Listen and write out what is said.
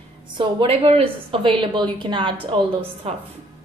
So whatever is available, you can add all those stuff.